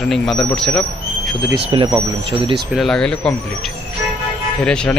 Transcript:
Running motherboard set, শুধু display problem, শুধু display লাগাইলে complete. Fresh running.